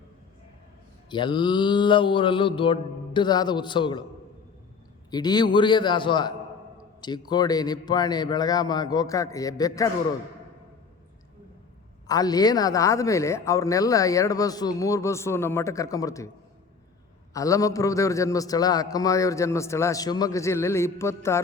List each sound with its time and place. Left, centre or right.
1.1 s a man's voice: centre
5.1 s a man's voice: centre
12.0 s a man's voice: centre
17.3 s a man's voice: centre